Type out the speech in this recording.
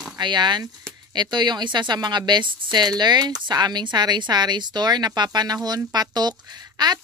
Ayan. Ito yung isa sa mga best seller sa aming sari-sari store. Napapanahon, patok, at